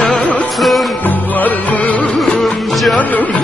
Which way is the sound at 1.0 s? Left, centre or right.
Left.